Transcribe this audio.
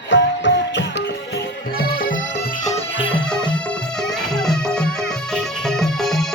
(no speech)